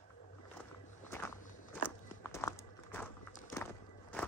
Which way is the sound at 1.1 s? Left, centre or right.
Centre.